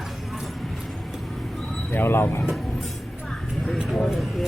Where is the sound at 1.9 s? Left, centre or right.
Left.